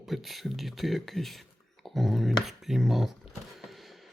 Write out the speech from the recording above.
Хлопець сидіти якийсь, кого він спіймав.